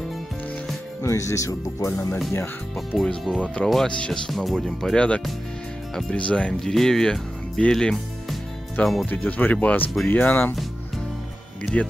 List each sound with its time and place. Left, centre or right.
1.0 s speech: left
2.9 s speech: centre
3.3 s speech: left
3.6 s speech: centre
4.9 s speech: left
6.6 s speech: centre
9.0 s speech: left
11.7 s speech: left